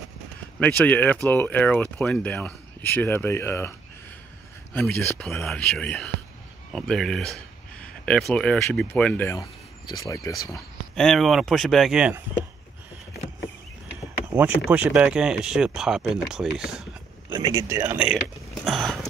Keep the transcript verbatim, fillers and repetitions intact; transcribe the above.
Make sure your airflow arrow is pointing down. You should have a, uh, let me just pull it out and show you. Oh, there it is. Airflow arrow should be pointing down, just like this one. And we're gonna push it back in. Once you push it back in, it should pop into place. Let me get down there.